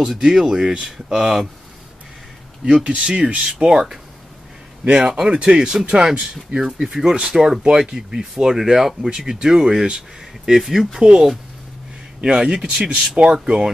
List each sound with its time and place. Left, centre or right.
0.0 s speech: centre
2.6 s speech: right
10.6 s speech: centre
11.0 s speech: centre